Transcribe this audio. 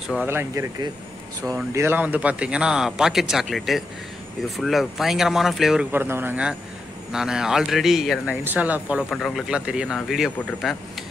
So அதெல்லாம் இங்கே இருக்குது. ஸோ இதெல்லாம் வந்து பார்த்தீங்கன்னா பாக்கெட் சாக்லேட்டு. இது ஃபுல்லாக பயங்கரமான ஃப்ளேவருக்கு பிறந்தவனுங்க. நான் ஆல்ரெடி என்னை இன்ஸ்டாவில் ஃபாலோ பண்ணுறவங்களுக்குலாம் தெரியும், நான் வீடியோ போட்டிருப்பேன்.